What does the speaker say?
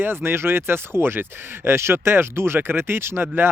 Знижується схожість, що теж дуже критично для